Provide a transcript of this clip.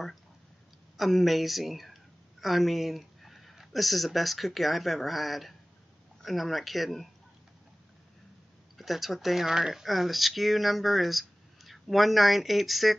Amazing. I mean, this is the best cookie I've ever had. And I'm not kidding. But that's what they are. The SKU number is 1986.